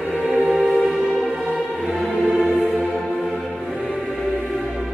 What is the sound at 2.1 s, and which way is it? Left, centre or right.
Music, centre.